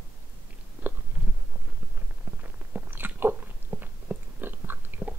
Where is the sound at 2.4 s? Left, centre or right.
Right.